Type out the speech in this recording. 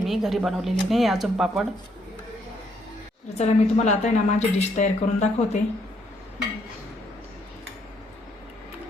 मी घरी बनवलेले नाही अजून पापड. तर चला, मी तुम्हाला आता आहे ना माझी डिश तयार करून दाखवते.